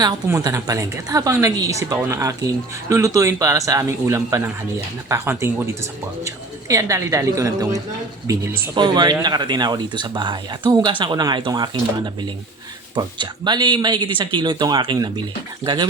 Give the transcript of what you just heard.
Ako pumunta ng palengke at habang nag-iisip ako ng aking lulutuin para sa aming ulam pananghalian, napakonting ko dito sa pork chop. Kaya dali-dali ko na itong binili. Forward, nakarating na ako dito sa bahay at huhugasan ko na nga itong aking mga nabiling pork chop. Bali, mahigit 1 kilo itong aking nabili. Gagawin